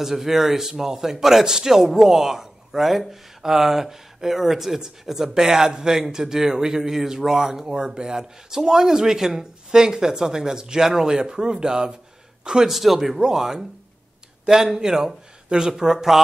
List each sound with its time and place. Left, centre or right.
0.0 s a man's voice: centre
12.6 s speech: centre
13.2 s speech: centre